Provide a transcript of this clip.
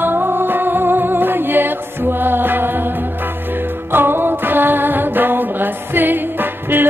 Hier soir, en train d'embrasser le